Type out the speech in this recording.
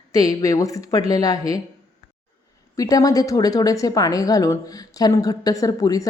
ते व्यवस्थित पडलेलं आहे. पिठामध्ये थोडे थोडेसे पाणी घालून छान घट्टसर पुरी.